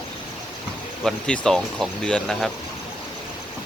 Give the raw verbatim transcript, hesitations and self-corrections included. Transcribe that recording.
วันที่สองของเดือนนะครับ